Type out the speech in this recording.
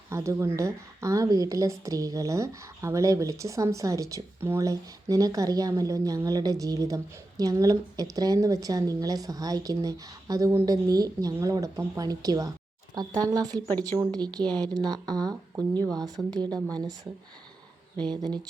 അതുകൊണ്ട് ആ വീട്ടിലെ സ്ത്രീകൾ അവളെ വിളിച്ച് സംസാരിച്ചു. "മോളെ, നിനക്കറിയാമല്ലോ ഞങ്ങളുടെ ജീവിതം. ഞങ്ങളും എത്രയെന്ന് വച്ചാ നിങ്ങളെ സഹായിക്കുന്നേ. അതുകൊണ്ട് നീ ഞങ്ങളോടൊപ്പം പണിക്ക് വാ. " പത്താം ക്ലാസ്സിൽ പഠിച്ചുകൊണ്ടിരിക്കുകയായിരുന്ന ആ കുഞ്ഞു വാസന്തിയുടെ മനസ്സ് വേദനിച്ചു.